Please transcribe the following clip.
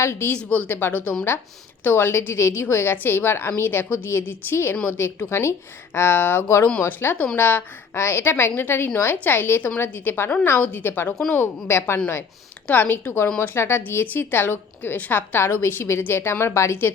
Dish বলতে পারো তোমরা। তো অলরেডি রেডি হয়ে গেছে। এবার আমি দেখো দিয়ে দিচ্ছি এর মধ্যে একটুখানি গরম মশলা। তোমরা এটা ম্যাগনেটারি নয়, চাইলে তোমরা দিতে পারো, নাও দিতে পারো, কোনো ব্যাপার নয়। তো আমি একটু গরম মশলাটা দিয়েছি, তাহলে স্বাদটা আরও বেশি বেড়ে যায়। এটা আমার বাড়িতে।